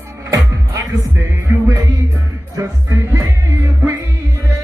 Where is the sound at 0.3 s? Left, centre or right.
Right.